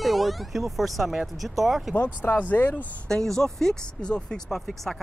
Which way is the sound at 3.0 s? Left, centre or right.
Centre.